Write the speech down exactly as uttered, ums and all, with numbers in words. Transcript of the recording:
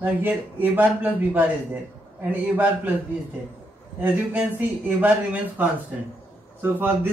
Now here A bar plus B bar is there and A bar plus B is there. As you can see, A bar remains constant. So for this